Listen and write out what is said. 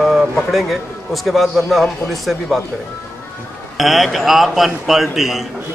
पकड़ेंगे, उसके बाद वरना हम पुलिस से भी बात करेंगे। है कि आप पार्टी।